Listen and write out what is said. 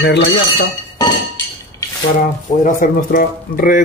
Poner la llanta para poder hacer nuestra